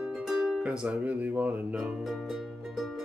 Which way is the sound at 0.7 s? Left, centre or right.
Centre.